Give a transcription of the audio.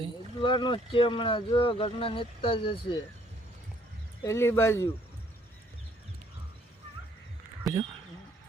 નેદવાનો જ છે હમણાં, જો ઘરના નેતા જ હશે એલી બાજુ.